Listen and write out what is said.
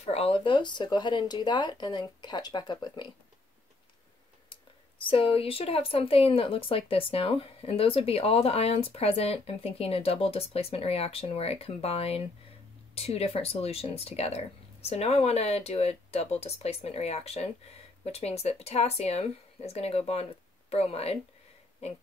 For all of those, so go ahead and do that and then catch back up with me. So you should have something that looks like this now, and those would be all the ions present. I'm thinking a double displacement reaction where I combine two different solutions together. So now I want to do a double displacement reaction, which means that potassium is going to go bond with bromide and